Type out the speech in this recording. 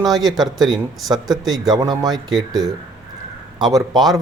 தேவனாகிய கர்த்தரின் சத்தத்தை கவனமாய் கேட்டு அவர்.